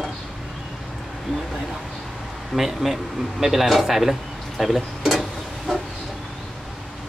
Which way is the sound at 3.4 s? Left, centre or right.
Centre.